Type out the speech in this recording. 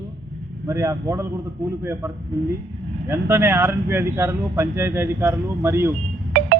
మరి ఆ గోడలు కూడా కూలిపోయే పరిస్థితి ఉంది. వెంటనే ఆర్అండ్బి అధికారులు, పంచాయతీ అధికారులు మరియు